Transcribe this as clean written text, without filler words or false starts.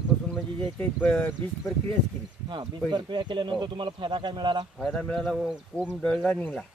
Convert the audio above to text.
पासून म्हणजे याची बीज प्रक्रियाच केली. हा, बीज पहिली. प्रक्रिया केल्यानंतर तुम्हाला फायदा काय मिळाला? फायदा मिळाला, कोंब डळला निघाला.